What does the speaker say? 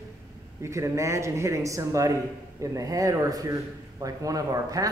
You could imagine hitting somebody in the head, or if you're like one of our pastors.